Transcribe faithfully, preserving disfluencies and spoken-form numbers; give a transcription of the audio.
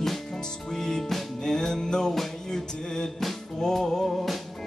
You come sweeping in the way you did before.